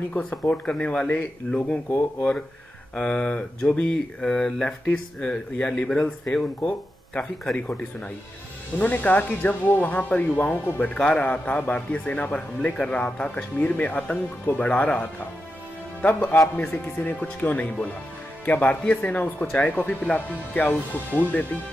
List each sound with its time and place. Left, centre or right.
0.5 s a man's voice: left
2.9 s speech: centre
7.5 s a man's voice: left